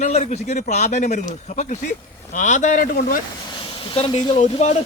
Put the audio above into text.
ഒരു കൃഷിക്ക് ഒരു പ്രാധാന്യം വരുന്നത്. അപ്പോൾ കൃഷി ആദായമായിട്ട് കൊണ്ടുപോകാൻ ഇത്തരം രീതികൾ ഒരുപാട്.